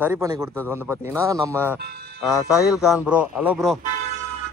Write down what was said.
சரி பண்ணி கொடுத்தது வந்து பார்த்தீங்கன்னா நம்ம Sahil Khan bro. Hello bro.